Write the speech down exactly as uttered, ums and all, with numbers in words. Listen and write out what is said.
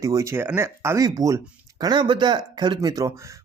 હોય છે અને આવી ભૂલ ઘણા બધા ખેડૂત મિત્રો.